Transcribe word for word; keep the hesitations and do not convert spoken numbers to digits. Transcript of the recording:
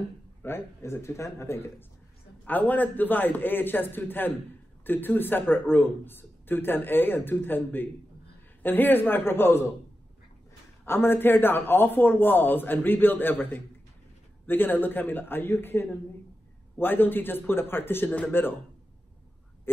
Right? Is it two ten? I think it is. I want to divide A H S two ten to two separate rooms, two ten A and two ten B. And here's my proposal. I'm gonna tear down all four walls and rebuild everything. They're gonna look at me like, are you kidding me? Why don't you just put a partition in the middle?